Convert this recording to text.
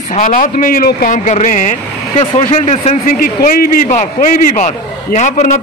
हालात में ये लोग काम कर रहे हैं कि सोशल डिस्टेंसिंग की कोई भी बात यहाँ पर ना।